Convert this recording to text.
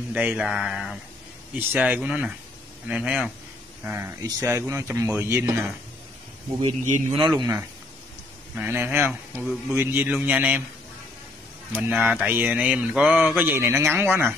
Đây là IC của nó nè, anh em thấy không? IC của nó 110 zin nè, mobin zin của nó luôn nè. Nè anh em thấy không? Mobin zin luôn nha anh em. Mình tại vì anh em mình có cái dây này nó ngắn quá nè.